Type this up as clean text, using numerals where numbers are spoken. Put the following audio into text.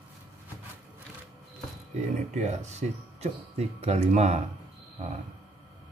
Ini dia Sicuk 35. Nah.